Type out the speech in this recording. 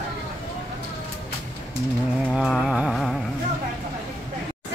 哇。